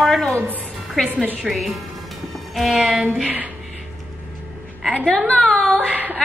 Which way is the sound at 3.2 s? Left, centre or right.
Right.